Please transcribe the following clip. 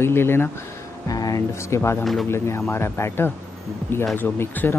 ले लेना। एंड उसके बाद हम लोग लेंगे हमारा बैटर या जो मिक्सचर।